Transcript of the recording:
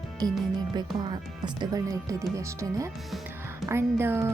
ಏನೇನು ಇಡಬೇಕು ಆ ವಸ್ತುಗಳನ್ನ ಇಟ್ಟಿದ್ದೀವಿ ಅಷ್ಟೇ. ಆ್ಯಂಡ್.